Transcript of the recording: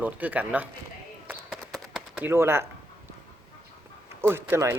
รสคือกันเนาะ กิโลละ โอ้ยจะหน่อย